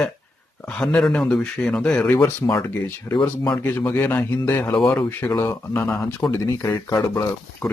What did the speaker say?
12ನೇ ಒಂದು ವಿಷಯ ಏನು ಅಂದ್ರೆ reverse mortgage. Reverse mortgage ಬಗ್ಗೆ ನಾನು ಹಿಂದೆ ಹಲವಾರು ವಿಷಯಗಳು ನಾನು ಹಂಚ್ಕೊಂಡಿದ್ದೀನಿ ಕ್ರೆಡಿಟ್ ಕಾರ್ಡ್.